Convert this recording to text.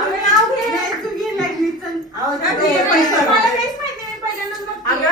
नाव घे. नाही, तू घे लागली, चल. मला काहीच माहिती नाही, पहिल्यांदाच बघते.